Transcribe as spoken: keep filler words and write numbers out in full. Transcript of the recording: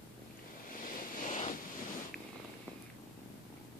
(no speech)